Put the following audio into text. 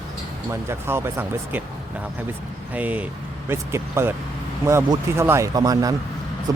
มันจะเข้าไปสั่ง wastegate นะครับ ให้ wastegate เปิดเมื่อ boost ที่เท่าไหร่ประมาณนั้น